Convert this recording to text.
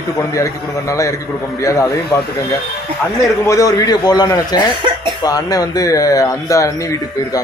கொண்டு வந்து இறக்கி கொடுங்கனால இறக்கி கொடுக்க முடியாது, அதையும் பார்த்துக்கோங்க. அண்ணன் இருக்கும்போதே ஒரு வீடியோ போடலாம்னு நினச்சேன். இப்போ அண்ணன் வந்து அந்த அண்ணி வீட்டுக்கு போயிருக்காங்க.